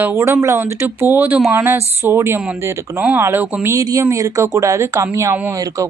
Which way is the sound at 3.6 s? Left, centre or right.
Right.